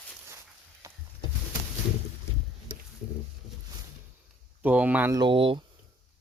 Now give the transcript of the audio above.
ตัวประมาณโล